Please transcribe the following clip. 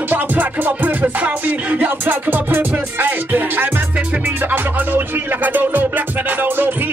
But I'm glad 'cause my purpose, found me, yeah, I'm glad 'cause my purpose. Hey, man said to me that I'm not an OG, like I don't know blacks and I don't know P.